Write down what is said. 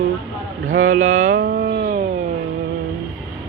Dhola.